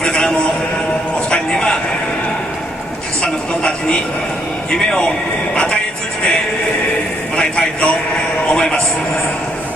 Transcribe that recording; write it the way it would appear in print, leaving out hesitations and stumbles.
これからもお二人にはたくさんの子どもたちに夢を与え続けてもらいたいと思います。